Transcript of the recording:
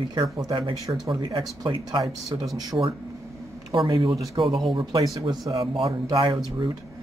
Be careful with that. Make sure it's one of the X-plate types so it doesn't short. Or maybe we'll just go the whole replace it with modern diodes route.